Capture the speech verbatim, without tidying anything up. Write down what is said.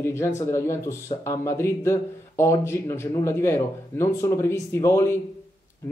Dirigenza della Juventus a Madrid oggi non c'è nulla di vero, non sono previsti voli.